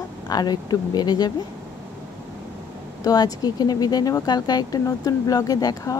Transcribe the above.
আরও একটু বেড়ে যাবে। তো আজকে এখানে বিদায় নেব, কালকে একটা নতুন ব্লগে দেখা।